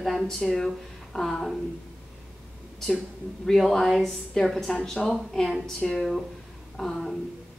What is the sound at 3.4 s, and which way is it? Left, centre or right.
A woman's voice, centre.